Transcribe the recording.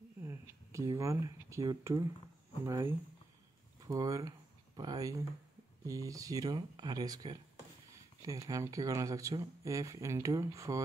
Q1 Q2 by 4 pi E0 R square। त्यसलाई हामी के गर्न सक्छौँ? F into 4।